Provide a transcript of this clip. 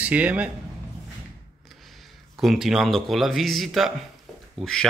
Insieme, continuando con la visita, usciamo.